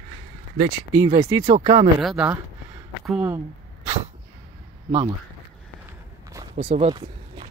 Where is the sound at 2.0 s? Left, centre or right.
Centre.